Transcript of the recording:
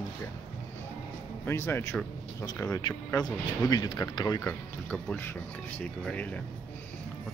Ну, не знаю, что рассказывать, что показывать. Выглядит как тройка, только больше, как все и говорили. Вот.